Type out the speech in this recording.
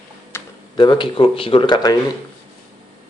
دابا كيقول لك عطيني.